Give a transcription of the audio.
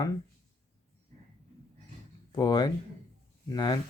1.9।